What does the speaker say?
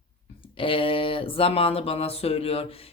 Zamanı bana söylüyor.